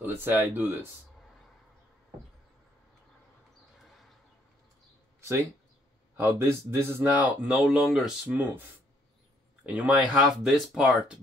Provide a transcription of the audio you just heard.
So let's say I do this. See how this is now no longer smooth. And you might have this part